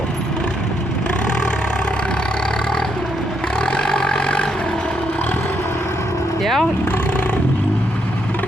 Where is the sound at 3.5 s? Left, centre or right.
Left.